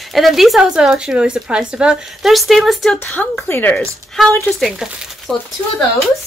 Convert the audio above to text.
And then these I was actually really surprised about. They're stainless steel tongue cleaners. How interesting. So two of those.